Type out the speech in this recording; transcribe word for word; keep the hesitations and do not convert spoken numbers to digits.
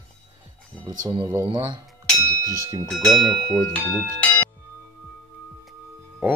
Вибрационная волна концентрическими кругами уходит вглубь.